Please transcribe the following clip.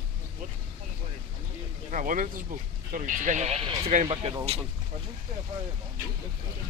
А, вон этот же был, который цыгане бабке дал. Вот он.